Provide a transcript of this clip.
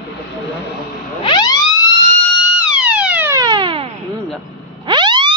Ya.